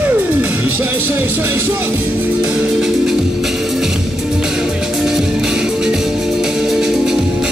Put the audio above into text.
Еще, еще, еще, еще.